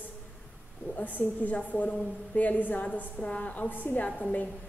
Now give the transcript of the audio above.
assim que já foram realizadas para auxiliar também.